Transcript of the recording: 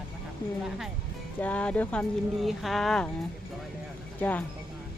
มาทำธุระให้ จ้าด้วยความยินดีค่ะ เรียบร้อยแล้วนะคะ จ้า ประมาณ